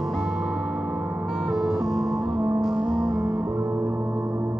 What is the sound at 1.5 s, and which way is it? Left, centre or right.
Music, centre.